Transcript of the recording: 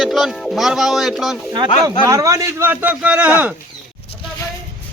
એટલો ને, મારવા હોય એટલો ને. આ તો મારવાની જ વાતો કરે હે.